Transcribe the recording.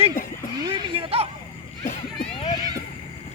ยิงเฮ้ยไม่ยิงกันต่อ